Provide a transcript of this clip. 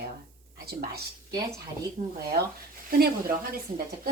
아주 맛있게 잘 익은 거예요. 꺼내 보도록 하겠습니다. 자,